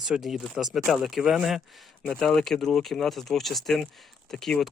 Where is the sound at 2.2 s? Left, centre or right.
Centre.